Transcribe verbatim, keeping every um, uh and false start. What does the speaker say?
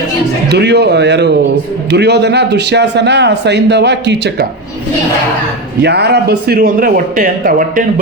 ದುರ್ಯೋ ಯಾರು? ದುರ್ಯೋಧನ, ದುಶ್ಯಾಸನ, ಸೈಂಧವ, ಕೀಚಕ. ಯಾರ ಬಸಿರು ಅಂದ್ರೆ ಹೊಟ್ಟೆ ಅಂತ. ಹೊಟ್ಟೆನ.